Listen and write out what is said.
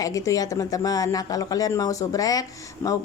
Kayak gitu ya teman-teman. Nah, kalau kalian mau subrek, mau